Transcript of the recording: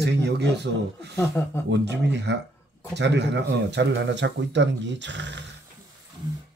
여기에서 원주민이 자리를 하나 잡고 있다는 게 참.